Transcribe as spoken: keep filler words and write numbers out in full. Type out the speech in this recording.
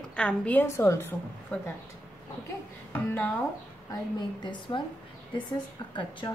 Ambience also for that. Okay, now I'll make this one. This is a kaccha.